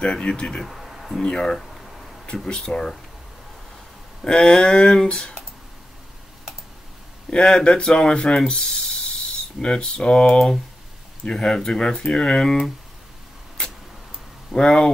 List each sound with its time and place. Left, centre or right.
0.0 s speech: left
0.7 s a sound: centre
1.2 s speech: centre
1.6 s a sound: centre
2.3 s speech: centre
4.2 s speech: centre
7.2 s speech: centre
14.5 s speech: left